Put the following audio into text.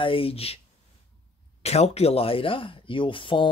Age calculator, you'll find.